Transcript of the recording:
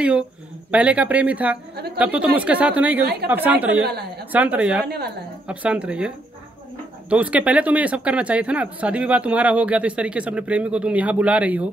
हो, पहले का प्रेमी था तब तो तुम उसके साथ नहीं गए। अब शांत रहिए, शांत रहिए आप, अब शांत रहिए। तो उसके पहले तुम्हें ये सब करना चाहिए था ना। शादी विवाह तुम्हारा हो गया तो इस तरीके से अपने प्रेमी को तुम यहाँ बुला रही हो।